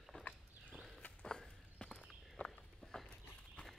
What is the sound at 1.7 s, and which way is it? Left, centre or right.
Walk, left.